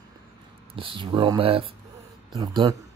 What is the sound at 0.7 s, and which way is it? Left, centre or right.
Speech, centre.